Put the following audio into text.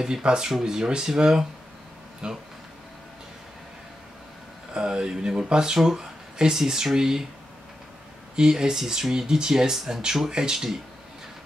AV pass-through with your receiver. No. You enable pass-through, AC3, EAC3, DTS, and True HD.